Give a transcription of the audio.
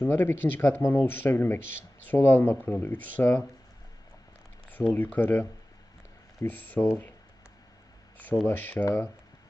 Bunları bir ikinci katmanı oluşturabilmek için. Sol alma kuralı 3 sağ, sol yukarı, üst sol, sol aşağı.